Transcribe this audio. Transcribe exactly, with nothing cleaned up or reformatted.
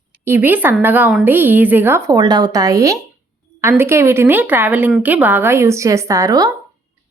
ఇవి సన్నగా ఉండి ఈజీగా ఫోల్డ్ అవుతాయి. అందుకే వీటిని ట్రావెలింగ్కి బాగా యూజ్ చేస్తారు.